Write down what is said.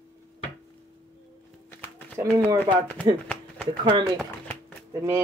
Tell me more about the karmic, the man.